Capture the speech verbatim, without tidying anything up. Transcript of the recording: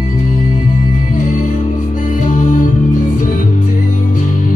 They are deceptive.